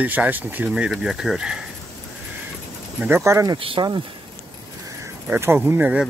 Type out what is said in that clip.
Det er 16 km, vi har kørt. Men det var godt at nå til sådan. Og jeg tror, hunden er ved at